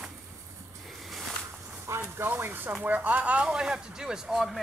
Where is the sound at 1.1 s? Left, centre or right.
Centre.